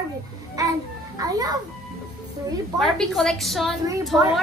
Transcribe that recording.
And I have three Barbie collection tour.